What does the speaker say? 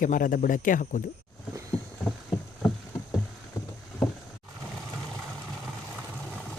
ಮರದ ಬುಡಕ್ಕೆ ಹಾಕೋದು.